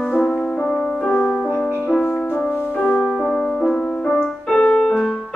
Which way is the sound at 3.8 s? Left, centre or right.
Centre.